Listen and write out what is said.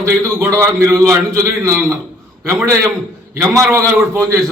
ఎందుకు గొడవ, మీరు వాడి నుంచి వదిలి అన్నారు. వెంబడే ఎంఆర్ఓ గారు కూడా ఫోన్ చేశారు.